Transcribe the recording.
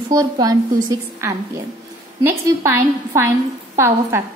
4.26 ampere. Next we find power factor.